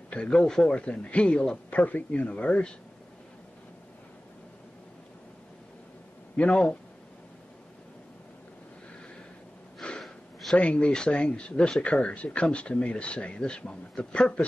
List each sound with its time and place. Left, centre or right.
0.1 s speech: centre
1.7 s speech: left
6.3 s speech: left
9.8 s snort: centre
10.5 s speech: left